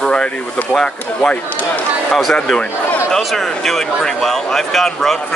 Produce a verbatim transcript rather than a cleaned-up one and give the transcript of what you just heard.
Variety with the black and white. How's that doing? Those are doing pretty well. I've gone road